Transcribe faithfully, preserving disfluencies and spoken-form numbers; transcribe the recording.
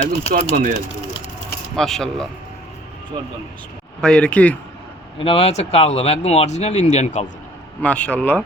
একদম চট বানিয়ে আসবে। মাশাল্লাহ। চট বানিয়ে আসবে। ভাই, এটা কি? এটা ভাই হচ্ছে কালদম, একদম অরিজিনাল ইন্ডিয়ান কালদম। মাশাল্লাহ।